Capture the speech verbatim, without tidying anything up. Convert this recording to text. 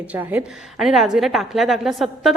आहेत आणि राजगिरा टाकल्या टाकल्या सतत.